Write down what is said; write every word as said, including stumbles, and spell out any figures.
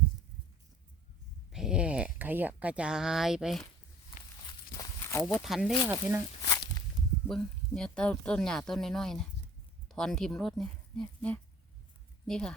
แพร่ขยะกระจายไป เอาบ่ทันเด้อค่ะพี่น้อง เบิ้งเนี่ยต้นต้นหญ้าต้นน้อยๆนะ ถอนทิมรถเนี่ยเนี่ยเนี่ย นี่ค่ะ